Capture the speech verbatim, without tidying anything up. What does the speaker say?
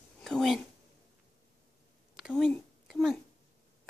Go in. Go in. Come on.